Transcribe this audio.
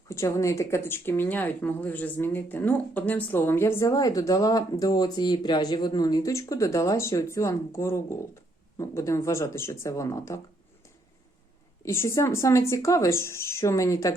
Хоча вони етикеточки міняють, могли вже змінити. Ну, одним словом, я взяла і додала до цієї пряжі в одну ниточку, додала ще оцю Angora Gold. Ну, будемо вважати, що це вона, так? І що саме цікаве, що мені так